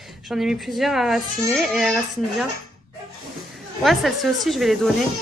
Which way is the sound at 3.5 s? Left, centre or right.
Centre.